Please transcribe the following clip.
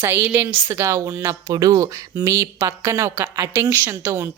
సైలెన్స్గా ఉన్నప్పుడు మీ పక్కన ఒక అటెన్షన్తో ఉంటుంది.